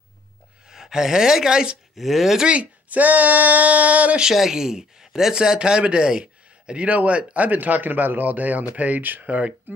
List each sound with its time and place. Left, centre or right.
0.7 s speech: centre
2.0 s speech: centre
2.4 s speech: right
4.2 s speech: centre; by 9.8 s right